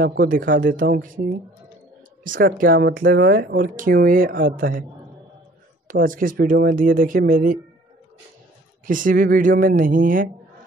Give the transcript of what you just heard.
आपको दिखा देता हूँ कि इसका क्या मतलब है और क्यों ये आता है। तो आज की इस वीडियो में दिए देखिए, मेरी किसी भी वीडियो में नहीं है।